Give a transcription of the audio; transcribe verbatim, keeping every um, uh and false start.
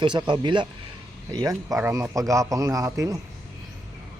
Sa kabila. Ayan, para mapagapang natin. Oh.